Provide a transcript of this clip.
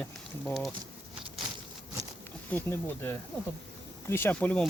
Бо тут не буде. Ну, тут кліща по-любому.